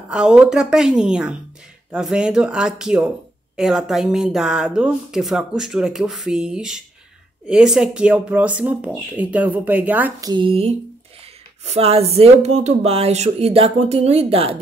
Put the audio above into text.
A outra perninha, tá vendo? Aqui, ó, ela tá emendado, que foi a costura que eu fiz. Esse aqui é o próximo ponto. Então, eu vou pegar aqui, fazer o ponto baixo e dar continuidade.